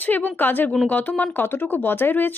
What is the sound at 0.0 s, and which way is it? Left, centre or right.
Speech, left.